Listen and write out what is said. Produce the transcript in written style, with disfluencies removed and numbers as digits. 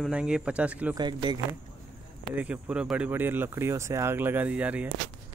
बनाएंगे। 50 किलो का एक डेग है। ये देखिए पूरा बड़ी बड़ी लकड़ियों से आग लगा दी जा रही है।